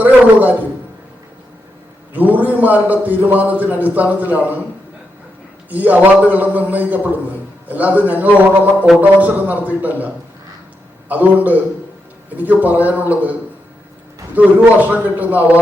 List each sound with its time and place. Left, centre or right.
0.0 s a man's voice: right
2.1 s a man's voice: right
5.7 s a man's voice: centre
11.1 s a man's voice: right
14.3 s a man's voice: right